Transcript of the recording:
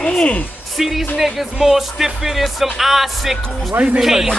See these niggas more stiffer than some icicles. Can't